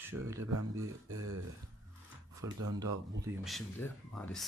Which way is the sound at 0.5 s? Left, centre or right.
Right.